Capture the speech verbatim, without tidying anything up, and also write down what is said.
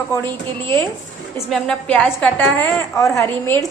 पकौड़ी के लिए इसमें हमने प्याज काटा है और हरी मिर्च।